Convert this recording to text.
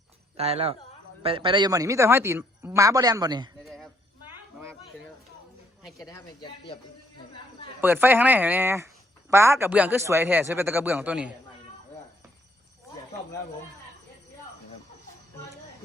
ตายแล้ว ไปได้อยังบ่นี่มีแต่ห้อยตีนหมาบ่แลนบ่นี่ ได้ครับ มาครับให้เกียรตินะครับให้เกียรติเปรียบ เปิดไฟข้างในให้แน่ป้ากระเบื้องก็สวยแท้สวยเป็นตะกระเบื้องตัวนี้ ซ่อมแล้วผม